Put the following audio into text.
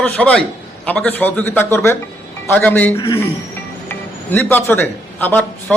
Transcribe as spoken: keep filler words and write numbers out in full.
সবাই আমাকে সহযোগিতা করবেন। আগামী নির্বাচনে আমার।